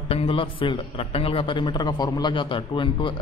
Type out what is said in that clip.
Rectangular field, rectangle का perimeter का formula क्या होता है? 2 into